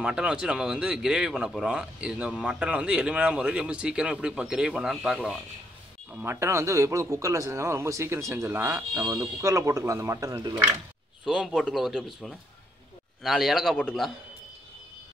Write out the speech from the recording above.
மட்டனை வச்சு நம்ம வந்து கிரேவி பண்ண போகிறோம். இந்த மட்டனை வந்து எளிமையான முறையில் ரொம்ப சீக்கிரம் எப்படி இப்போ கிரேவி பண்ணலான்னு பார்க்கலாம். மட்டனை வந்து எப்பொழுதும் குக்கரில் செஞ்சோம்னா ரொம்ப சீக்கிரம் செஞ்சிடலாம். நம்ம வந்து குக்கரில் போட்டுக்கலாம். அந்த மட்டன் 2 கிலோ சோம்பு போட்டுக்கலாம், 1 டேபிள் ஸ்பூனு. 4 ஏலக்காய் போட்டுக்கலாம்.